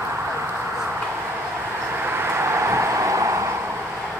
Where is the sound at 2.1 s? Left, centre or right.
Right.